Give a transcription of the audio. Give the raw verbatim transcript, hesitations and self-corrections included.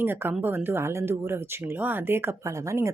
நீங்கள் கம்பை வந்து அளந்து ஊற வச்சிங்களோ அதே கப்பால் தான் நீங்கள்.